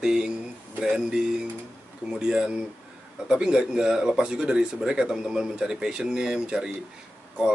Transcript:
Branding, kemudian tapi nggak lepas juga dari sebenarnya kayak teman-teman mencari passionnya, mencari.